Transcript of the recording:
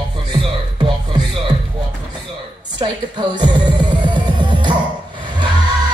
Strike a pose.